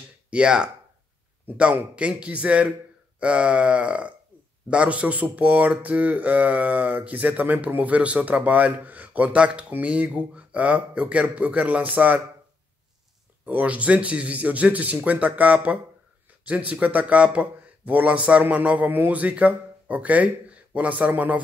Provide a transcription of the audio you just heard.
Yeah. Então, quem quiser dar o seu suporte, quiser também promover o seu trabalho, contacte comigo. Eu quero lançar os 250K, 250K, vou lançar uma nova música, ok? Vou lançar uma nova